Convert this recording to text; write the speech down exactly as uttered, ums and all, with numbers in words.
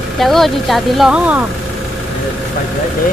Chả ơi chị chả thì lo không à?